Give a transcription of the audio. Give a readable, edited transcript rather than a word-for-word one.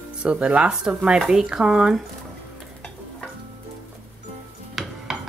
So the last of my bacon.